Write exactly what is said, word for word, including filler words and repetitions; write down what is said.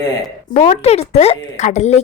ബോട്ടെടുത്ത് കടലിലേക്ക്.